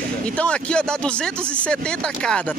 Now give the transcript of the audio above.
Então aqui, ó, dá 270 cada.